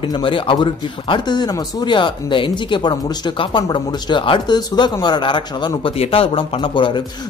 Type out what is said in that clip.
அப்படின்ற மாதிரி அவரு ட்வீட். அடுத்தது நம்ம சூர்யா இந்த NGK படம் முடிச்சுட்டு காப்பான் படம் முடிச்சுட்டு அடுத்தது சுதா கொங்கரா டைரக்ஷன் தான் 38வது படம் பண்ண போறாரு.